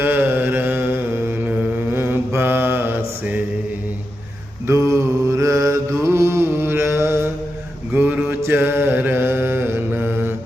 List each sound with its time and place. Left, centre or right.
0.0 s carnatic music: right
1.5 s mantra: right
4.6 s mantra: right